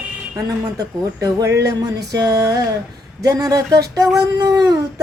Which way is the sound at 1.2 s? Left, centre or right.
Right.